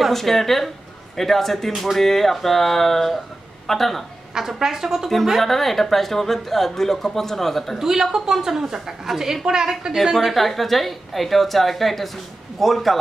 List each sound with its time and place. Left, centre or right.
0.1 s a woman's voice: centre
4.3 s a woman's voice: centre
7.8 s a woman's voice: centre
10.1 s a woman's voice: centre